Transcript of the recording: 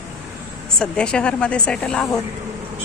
सध्या शहरमध्ये सेटल आहोत.